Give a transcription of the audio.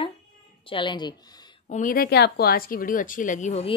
चलें जी, उम्मीद है कि आपको आज की वीडियो अच्छी लगी होगी।